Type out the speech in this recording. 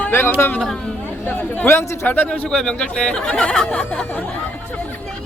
네, 감사합니다. 고향집 잘 다녀오시고요, 명절 때.